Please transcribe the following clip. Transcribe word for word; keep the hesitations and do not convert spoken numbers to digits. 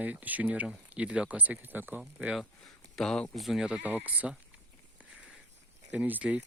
Düşünüyorum. yedi dakika, sekiz dakika veya daha uzun ya da daha kısa. Beni izleyip.